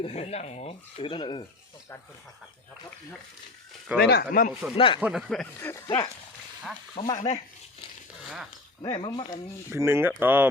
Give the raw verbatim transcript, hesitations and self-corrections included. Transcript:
นั่งเหรอ เออนั่นน่ะเออ ก็ นี่น่ะมาน่ะ น่ะมามักแน่ แน่มามักอัน พี่หนึ่งครับอ๋อ